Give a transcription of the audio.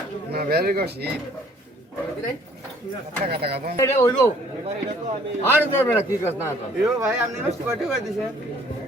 না বেরে গো শীত। এটা হইব আর তোর বেটা কি কাজ না কর। ভাই, আপনি কয়টা করে দিছেন?